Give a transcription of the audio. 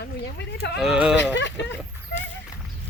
หนูยังไม่ได้ท้อง เออ